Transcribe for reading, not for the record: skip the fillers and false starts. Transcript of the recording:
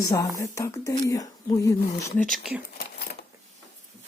Так, де є мої ножнички?